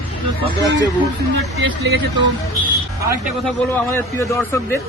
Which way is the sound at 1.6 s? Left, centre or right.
Right.